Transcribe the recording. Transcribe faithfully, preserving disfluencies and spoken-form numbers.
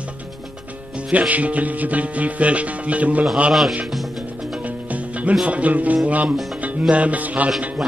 في عشية الجبل كيفاش يتم الهراج، من فقد الغرام ما نصحاش.